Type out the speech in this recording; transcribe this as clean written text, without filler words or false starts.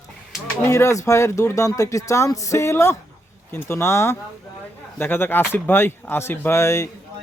মিরাজ ভাইয়ের দুর্দান্ত একটি চান্স ছিল, কিন্তু না। দেখা যাক আসিফ ভাই।